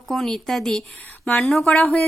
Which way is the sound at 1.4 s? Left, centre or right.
Centre.